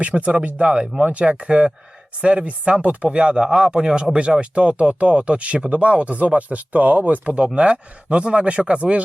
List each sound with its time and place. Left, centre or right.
0.0 s speech: right